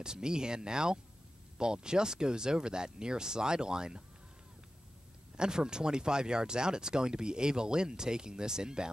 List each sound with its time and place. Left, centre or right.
0.0 s speech: centre
5.3 s speech: centre